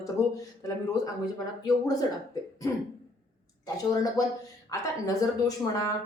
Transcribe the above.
तर हो, त्याला मी रोज आंघोळीच्या पाण्यात एवढंसं टाकते. त्याच्यावरनं पण आता नजरदोष म्हणा.